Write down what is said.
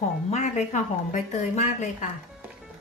หอมมากเลยค่ะหอมใบเตยมากเลยค่ะ